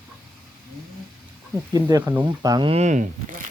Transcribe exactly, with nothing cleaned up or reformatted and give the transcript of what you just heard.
กินแต่ขนมปัง